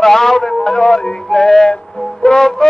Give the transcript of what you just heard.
Frau del mayor inglés. Pronto.